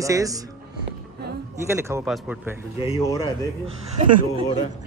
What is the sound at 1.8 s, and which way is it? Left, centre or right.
Speech, centre.